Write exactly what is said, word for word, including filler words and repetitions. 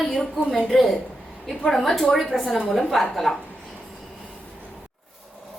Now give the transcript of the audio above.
இருக்கும் என்று இப்போ நம்ம சோழி பிரசனம் மூலம் பார்க்கலாம்.